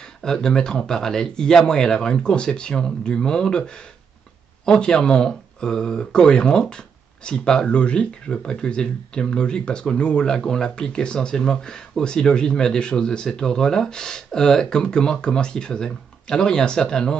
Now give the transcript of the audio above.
De mettre en parallèle. Il y a moyen d'avoir une conception du monde entièrement cohérente, si pas logique, je ne veux pas utiliser le terme logique parce que nous, on l'applique essentiellement au syllogisme et à des choses de cet ordre-là, comment est-ce qu'il faisait? Alors il y a un certain nombre